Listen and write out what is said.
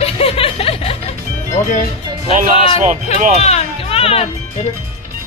Okay. One last one. Come on. Come on. Hit it.